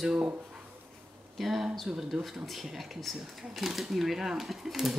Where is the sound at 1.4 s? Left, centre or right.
Centre.